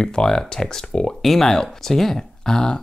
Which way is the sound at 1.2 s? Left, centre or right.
Centre.